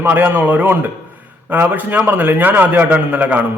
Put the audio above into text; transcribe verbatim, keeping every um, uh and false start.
അറിയാവുന്നവരും ഉണ്ട്. ആ, പക്ഷെ ഞാൻ പറഞ്ഞില്ലേ, ഞാൻ ആദ്യമായിട്ടാണ് ഇന്നലെ കാണുന്നത്.